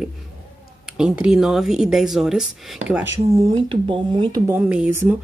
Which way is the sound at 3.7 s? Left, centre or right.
Right.